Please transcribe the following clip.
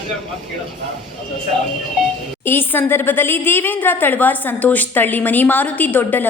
ಈ ಸಂದರ್ಭದಲ್ಲಿ ದೇವೇಂದ್ರ ತಳವಾರ್, ಸಂತೋಷ್ ತಳ್ಳಿಮನಿ, ಮಾರುತಿ ದೊಡ್ಡಲ.